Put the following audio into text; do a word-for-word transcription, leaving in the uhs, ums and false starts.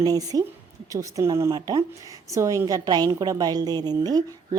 అనేసి చూస్తున్నాను అనమాట. సో ఇంకా ట్రైన్ కూడా బయలుదేరింది.